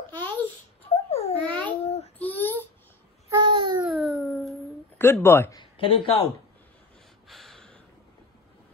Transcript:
H I T O. Good boy. Can you count?